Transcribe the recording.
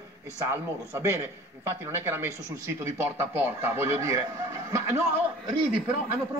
E Salmo lo sa bene, infatti non è che l'ha messo sul sito di Porta a Porta, voglio dire. Ma no, oh, ridi, però hanno provato.